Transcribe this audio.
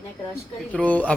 ને ક્રશ કરી. મિત્રો.